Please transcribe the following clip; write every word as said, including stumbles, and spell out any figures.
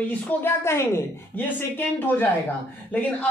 इसको क्या कहेंगे, ये सेकेंट हो जाएगा। लेकिन।